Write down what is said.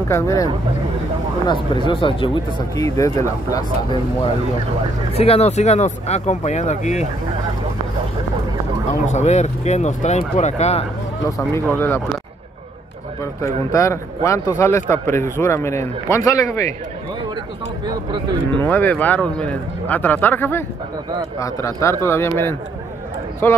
Miren, unas preciosas yeguitas aquí desde la plaza del Moralillo. Síganos, síganos acompañando aquí. Vamos a ver qué nos traen por acá los amigos de la plaza. Para preguntar cuánto sale esta preciosura, miren. ¿Cuánto sale, jefe? 9 varitos estamos pidiendo por este viejito. 9 varos, miren. ¿A tratar, jefe? A tratar. A tratar todavía, miren.